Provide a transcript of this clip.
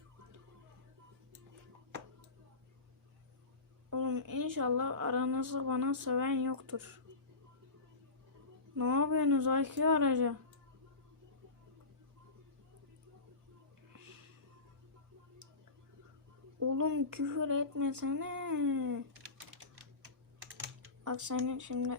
Oğlum inşallah aranızda bana söven yoktur. Ne yapıyorsunuz IQ aracı? Oğlum küfür etmesene. Bak senin şimdi.